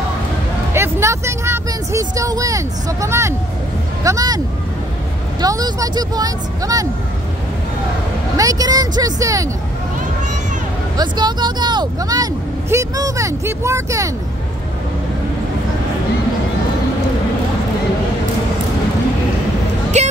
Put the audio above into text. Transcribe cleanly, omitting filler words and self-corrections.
If nothing happens, he still wins. So come on. Come on. Don't lose by 2 points. Come on. Make it interesting. Let's go, go, go. Come on. Keep moving. Keep working. Give